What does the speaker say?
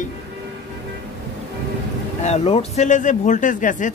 Load সেলে যে voltage গেছে।